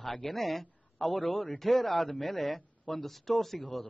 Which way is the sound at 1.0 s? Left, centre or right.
Centre.